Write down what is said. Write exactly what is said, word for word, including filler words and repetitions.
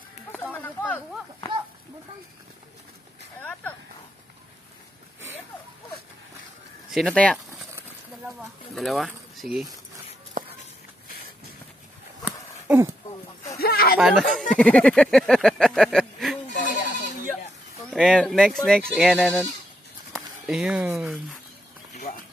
Sino taya? Dalawa. Dalawa? Sige. Oh. Paano? Ayan, next, next. Ayan, ayan. Ayun.